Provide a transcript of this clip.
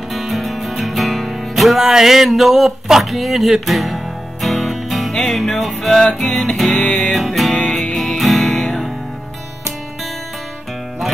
Well, I ain't no fucking hippie. Ain't no fucking hippie.